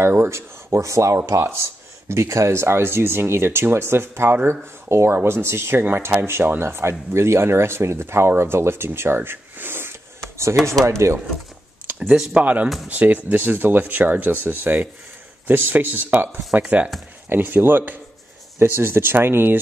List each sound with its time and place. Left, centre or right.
0.0 s speech: right
1.4 s speech: right
11.9 s a sound: right
12.4 s speech: right
16.6 s speech: centre
17.4 s speech: right